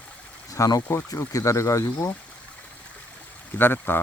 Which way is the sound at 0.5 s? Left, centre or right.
Left.